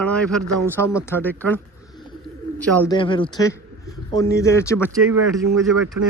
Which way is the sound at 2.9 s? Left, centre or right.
Centre.